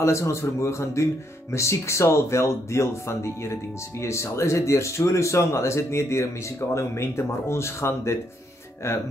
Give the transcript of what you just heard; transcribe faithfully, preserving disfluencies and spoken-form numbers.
Alles in ons vermoë gaan doen. Musiek sal wel deel van die erediens wees. Al is dit deur solo sang, al is dit net deur musikale momente, maar ons gaan dit uh,